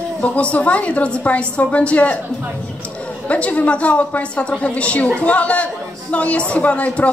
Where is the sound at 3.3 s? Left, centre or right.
Left.